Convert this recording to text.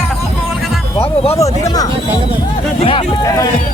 బాబు బాబు దిగమ్మా.